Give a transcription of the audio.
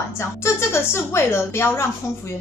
这样，就这个是为了不要让空服员。